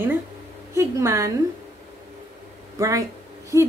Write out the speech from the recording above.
Higman, Brian.